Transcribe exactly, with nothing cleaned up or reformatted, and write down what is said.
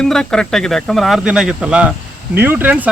Correct ಆಗಿದೆ. ಯಾಕಂದ್ರೆ ಆರು ದಿನ ಆಗಿತ್ತಲ್ಲ, ನ್ಯೂಟ್ರಿಯೆಂಟ್ಸ್.